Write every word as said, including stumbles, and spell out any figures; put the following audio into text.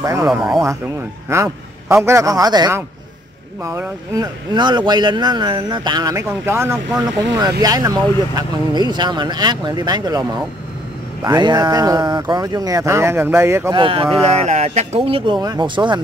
Bán lò mổ hả? Đúng rồi. Không. Không, cái đó con hỏi thiệt. Không. Mà nó, nó quay lên nó nó toàn là mấy con chó, nó nó cũng gái Nam Mô Phật mà nghĩ sao mà nó ác mà đi bán cho lò mổ. Tại cái người... con nói chú nghe thời gian gần đây có một à, là chắc cú nhất luôn á. Một số thành.